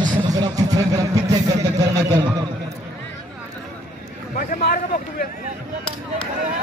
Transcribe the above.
गरम, तिथे गरम, तिथे गरम, करणं कर्म। मार।